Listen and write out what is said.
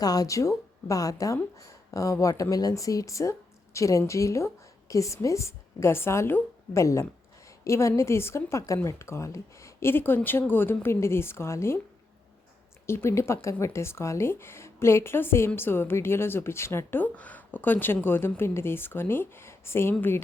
కాజు, బాదాం, watermelon seeds, చిరంజీలు, కిస్మిస్, గసాలు, బెల్లం ఇవన్నీ తీసుకొని పక్కన పెట్టుకోవాలి. ఇది కొంచెం గోధుమ పిండి తీసుకోవాలి. ఈ పిండి పక్కకు పెట్టేసుకోవాలి. ప్లేట్లో సేమ్ వీడియోలో చూపించినట్టు కొంచెం గోధుమ పిండి తీసుకొని సేమ్.